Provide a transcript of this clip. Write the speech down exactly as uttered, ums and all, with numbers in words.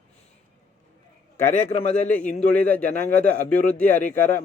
ಕಾರ್ಯಕ್ರಮದಲ್ಲಿ ಹಿಂದುಳಿದ ಜನಾಂಗದ ಅಭಿವೃದ್ಧಿ ಅಧಿಕಾರ.